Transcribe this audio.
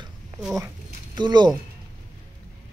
ও তুলো।